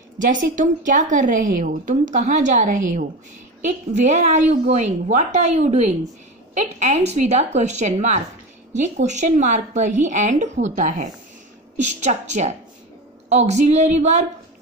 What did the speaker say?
जैसे तुम क्या कर रहे हो, तुम कहाँ जा रहे हो। It where are you going, what are you doing. It ends with a question mark. ये क्वेश्चन मार्क पर ही एंड होता है। Structure, auxiliary verb.